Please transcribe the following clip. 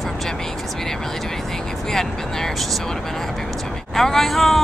From Jimmy because we didn't really do anything. If we hadn't been there, she still would have been happy with Jimmy. Now we're going home.